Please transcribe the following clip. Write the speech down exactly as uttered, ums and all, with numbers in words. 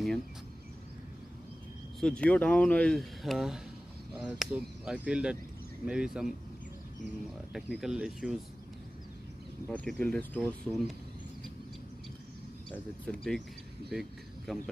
So Jio down is uh, uh, so I feel that maybe some um, technical issues, but it will restore soon, as it's a big big company.